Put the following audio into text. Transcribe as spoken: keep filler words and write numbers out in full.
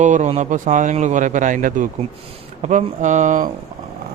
Over വന്നു. അപ്പോൾ സാധനങ്ങൾ കുറേ പേർ അതിന്റെ അകത്ത് വെക്കും. അപ്പം.